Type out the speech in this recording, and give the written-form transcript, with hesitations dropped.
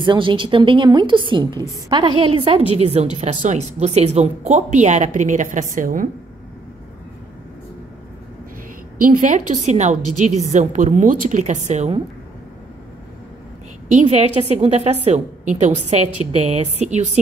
Gente, também é muito simples. Para realizar divisão de frações, vocês vão copiar a primeira fração, inverte o sinal de divisão por multiplicação, inverte a segunda fração. Então, 7 desce e o